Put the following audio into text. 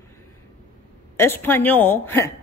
Espanol.